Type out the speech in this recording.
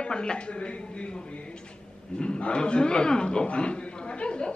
பண்ணல. நல்லா சூப்பரா இருக்கு.